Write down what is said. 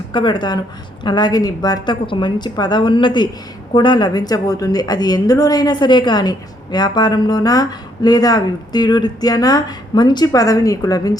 చక్కబెడతాను. అలాగే నీ భర్తకు ఒక మంచి పదవున్నతి కూడా లభించబోతుంది. అది ఎందులోనైనా సరే కానీ, వ్యాపారంలోనా లేదా వృత్తి రీత్యానా మంచి పదవి నీకు.